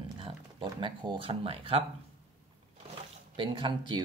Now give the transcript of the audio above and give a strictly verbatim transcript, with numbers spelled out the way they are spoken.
ครับรถแมคโครคันใหม่ครับ เป็นคันจิ๋ว